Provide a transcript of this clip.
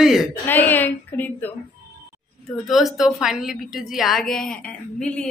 नहीं है, खरीद दो। तो दोस्तों फाइनली बिट्टू जी आ गए हैं, मिलिए।